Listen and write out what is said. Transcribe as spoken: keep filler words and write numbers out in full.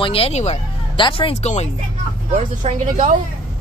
Anywhere. That train's going. Where's the train gonna go?